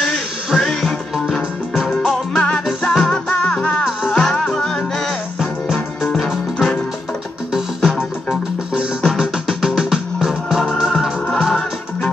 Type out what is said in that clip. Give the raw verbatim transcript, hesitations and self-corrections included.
Green, almighty dollar. Money.